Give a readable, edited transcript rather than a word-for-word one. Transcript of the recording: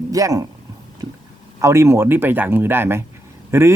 แย่ง เอารีโมทนี่ไปจากมือได้ไหมหรือ